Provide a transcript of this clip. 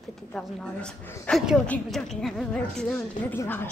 $50,000. I'm joking, I'm joking. $250.